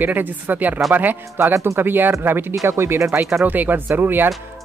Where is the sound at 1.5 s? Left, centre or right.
Right.